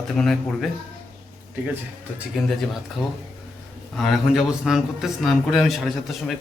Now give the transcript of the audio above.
হাতে মনে হয় করবে, ঠিক আছে। তো চিকেন দিয়ে আজকে ভাত খাবো। আর এখন যাবো স্নান করতে। স্নান করে আমি 7:30টার সময়।